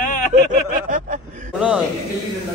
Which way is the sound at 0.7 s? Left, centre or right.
Right.